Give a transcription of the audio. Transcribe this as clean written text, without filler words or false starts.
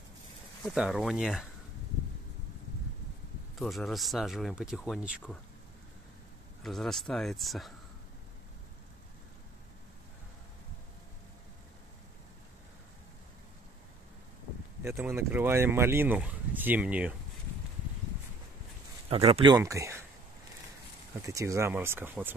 Это арония. Тоже рассаживаем потихонечку. Разрастается. Это мы накрываем малину зимнюю агропленкой от этих заморозков. Вот.